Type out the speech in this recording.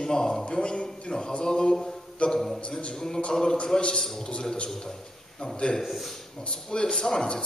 病院っていうのはハザードだと思うんですね。自分の体にクライシスが訪れた状態なので、そこでさらに絶